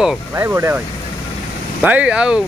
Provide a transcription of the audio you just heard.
ଭାଇ ବଢ଼ିଆ ଭାଇ। ଭାଇ, ଆଉ।